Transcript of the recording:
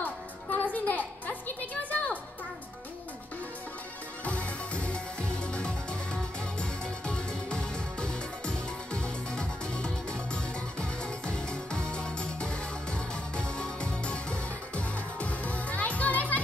楽しんで出し切っていきましょう。最高です。